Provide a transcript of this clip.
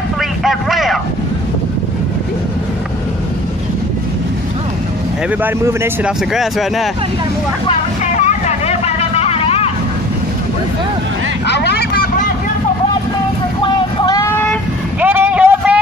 As well. Everybody moving that shit off the grass right now. That's why we can't have nothing. Everybody don't know how to act. All right, my black, beautiful black kings and queens, please get in your